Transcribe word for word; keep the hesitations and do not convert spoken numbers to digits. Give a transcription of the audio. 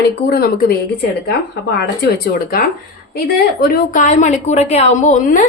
മണിക്കൂർ നമുക്ക് വേവിച്ചെടുക്കാം. അപ്പോൾ അടച്ചു വെച്ച് കൊടുക്കാം. ഇത് ഒരു കാൽ മണിക്കൂറൊക്കെ ആവുമ്പോൾ ഒന്ന്.